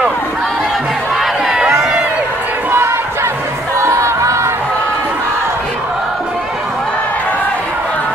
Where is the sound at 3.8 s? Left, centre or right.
Right.